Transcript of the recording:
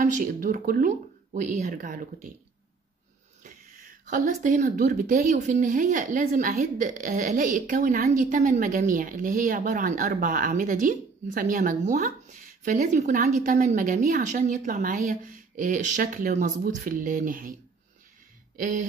همشي الدور كله وإيه هرجع لكم تاني. خلصت هنا الدور بتاعي، وفي النهاية لازم أعد الاقي اتكون عندي 8 مجاميع اللي هي عبارة عن 4 أعمدة دي نسميها مجموعة، فلازم يكون عندي 8 مجاميع عشان يطلع معايا الشكل مظبوط في النهاية.